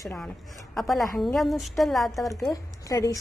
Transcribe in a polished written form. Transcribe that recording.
ആണ്. അപ്പോൾ ലെഹങ്ക ഒന്നും ഇഷ്ടമില്ലാത്തവർക്ക് ട്രഡീഷണൽ.